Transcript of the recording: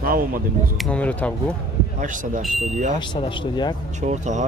Нав омадем бозор. Номеро табгӯ. 881 881 4.